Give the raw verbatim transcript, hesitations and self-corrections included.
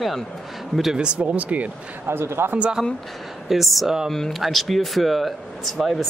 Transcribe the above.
Damit ihr wisst, worum es geht. Also Drachensachen ist ähm, ein Spiel für zwei bis